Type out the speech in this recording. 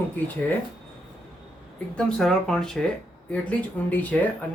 ટૂંકી છે, એકદમ સરળ પણ છે, એટલી જ ઊંડી છે. અને.